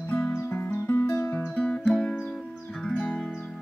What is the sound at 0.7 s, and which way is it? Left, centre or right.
Music, left.